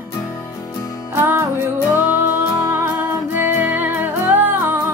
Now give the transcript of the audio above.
Are we holding on?